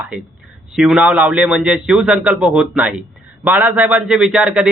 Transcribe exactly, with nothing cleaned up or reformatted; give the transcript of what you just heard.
आहे. शिवनाव लावले म्हणजे शिवसंकल्प होत नाही. बाळासाहेबांचे विचार कधी.